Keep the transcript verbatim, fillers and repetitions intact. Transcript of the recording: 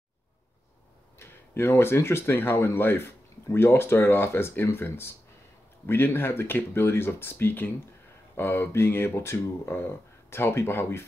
You know, it's interesting how in life we all started off as infants. We didn't have the capabilities of speaking, of being able to uh, tell people how we